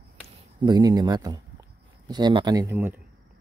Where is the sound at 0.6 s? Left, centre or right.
Centre.